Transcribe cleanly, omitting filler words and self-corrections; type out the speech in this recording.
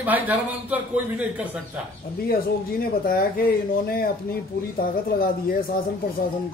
भाई धर्मांतर कोई भी नहीं कर सकता। अभी अशोक जी ने बताया कि इन्होंने अपनी पूरी ताकत लगा दी है शासन प्रशासन।